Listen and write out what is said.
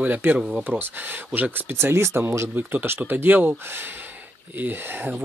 Говоря, первый вопрос уже к специалистам, может быть, кто-то что-то делал. И